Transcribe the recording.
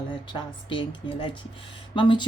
Ale czas pięknie leci. Mamy